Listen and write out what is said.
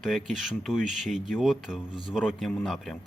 То якийсь шунтуючий діод в зворотньому напрямку.